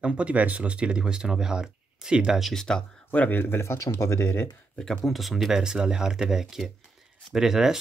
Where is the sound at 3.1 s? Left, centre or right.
Left.